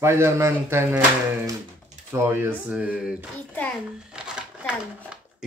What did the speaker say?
Spider-Man ten, co jest. I ten. Ten.